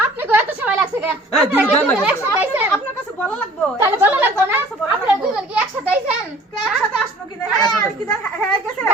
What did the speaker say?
আপনি কত এত সময় লাগছে কেন? এই, দুই দেন না। একসাথে আইছেন? আপনার কাছে বলা লাগবো। তাহলে বলা লাগবো না? আপনারা দুজন কি একসাথে আইছেন? কে একসাথে আসবো কিনা? হ্যাঁ, আর কি হ্যাঁ গেছে।